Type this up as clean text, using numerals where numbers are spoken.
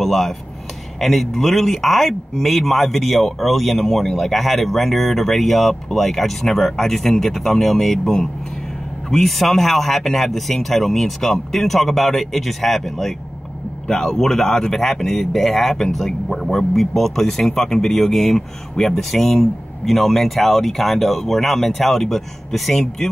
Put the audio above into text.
Live. And it literally, I made my video early in the morning. Like, I had it rendered already up. Like, I just didn't get the thumbnail made. Boom. We somehow happened to have the same title, me and Scump. Didn't talk about it. It just happened. Like, what are the odds of it happening? It happens. Like, we both play the same fucking video game. We have the same, you know, mentality, kind of. We're not mentality, but the same.